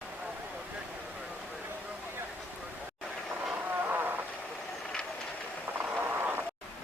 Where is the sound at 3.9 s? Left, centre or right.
Right.